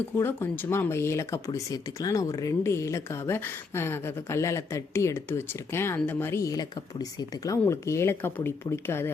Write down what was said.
கூட கொஞ்சமாக நம்ம ஏலக்காய் பொடி சேர்த்துக்கலாம். நான் ஒரு 2 ஏலக்காவை கல்லால் தட்டி எடுத்து வச்சுருக்கேன். அந்த மாதிரி ஏலக்காய் பொடி சேர்த்துக்கலாம். உங்களுக்கு ஏலக்காய் பொடி பிடிக்காது.